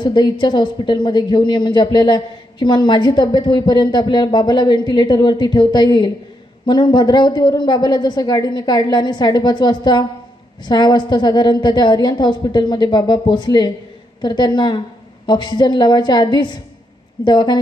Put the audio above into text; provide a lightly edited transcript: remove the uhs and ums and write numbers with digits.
सुद्धा इच्छाच हॉस्पिटलमध्ये घेऊन ये, म्हणजे आपल्याला किमान माझी तब्येत होईपर्यंत आपल्याला बाबाला व्हेंटिलेटरवरती ठेवता येईल. म्हणून भद्रावतीवरून बाबाला जसं गाडीने काढलं आणि 5:30 वाजता 6 वाजता साधारणतः त्या अरिहंत हॉस्पिटलमध्ये बाबा पोचले. तर त्यांना ऑक्सिजन लावायच्या आधीच दवाखान्यात.